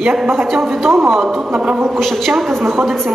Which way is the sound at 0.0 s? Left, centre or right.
Right.